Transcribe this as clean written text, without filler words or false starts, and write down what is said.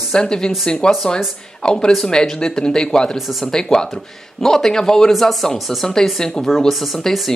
125 ações a um preço médio de 34,64. Notem a valorização, 65,65.